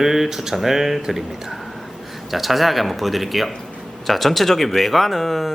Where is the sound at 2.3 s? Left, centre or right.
Centre.